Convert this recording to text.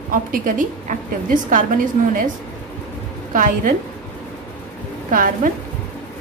Optically active. This carbon is known as chiral carbon.